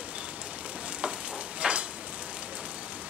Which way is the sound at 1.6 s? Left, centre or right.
Right.